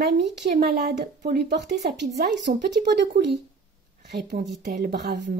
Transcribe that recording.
Mamie qui est malade pour lui porter sa pizza et son petit pot de coulis, répondit-elle bravement.